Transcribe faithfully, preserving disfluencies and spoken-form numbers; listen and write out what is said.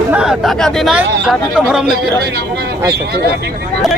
না, টাকা দিয়ে নাই, তো ভরম নিতে হবে। আচ্ছা, ঠিক আছে।